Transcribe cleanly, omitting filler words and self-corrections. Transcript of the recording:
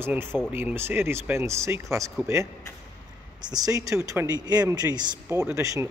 2014 Mercedes-Benz C-Class Coupe. It's the C220 AMG Sport Edition.